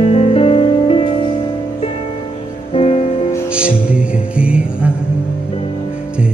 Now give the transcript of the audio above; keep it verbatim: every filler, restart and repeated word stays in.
想你的彼岸。